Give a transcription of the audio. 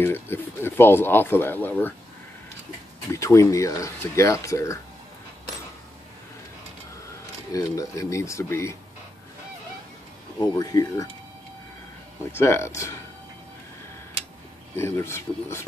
It falls off of that lever between the gap there, and it needs to be over here like that. And there's a